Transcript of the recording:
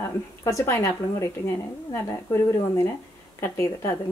കുറച്ച് പൈനാപ്പിളും കൂടിയിട്ട് ഞാൻ നല്ല കുരു കുരു ഒന്നിനെ കട്ട് ചെയ്തിട്ട് അതും.